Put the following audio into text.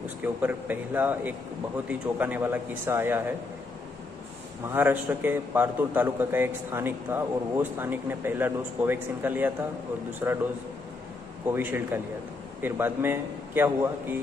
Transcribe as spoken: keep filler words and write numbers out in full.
उसके ऊपर पहला एक बहुत ही चौंकाने वाला किस्सा आया है। महाराष्ट्र के पारतूर तालुका का एक स्थानिक था और वो स्थानिक ने पहला डोज कोवैक्सीन का लिया था और दूसरा डोज कोविशील्ड का लिया था। फिर बाद में क्या हुआ कि।